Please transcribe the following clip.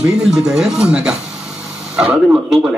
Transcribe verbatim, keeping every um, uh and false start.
بين البدايات والنجاح. الأراضي المطلوبة.